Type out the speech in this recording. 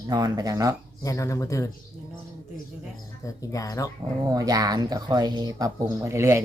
นอนไปจังเนาะ อย่านอนนำบ่ตื่น อย่านอนบ่ตื่นอยู่แล้ว เธอกินยาเนาะ โอ้ยาอันก็ค่อยปรับปรุงไปเรื่อยๆ